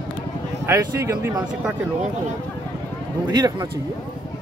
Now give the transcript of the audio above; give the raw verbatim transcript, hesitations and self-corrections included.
ऐसी गंदी मानसिकता के लोगों को दूर ही रखना चाहिए।